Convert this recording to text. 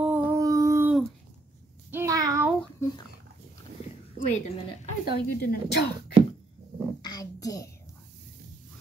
No. Wait a minute. I thought you didn't talk. I do.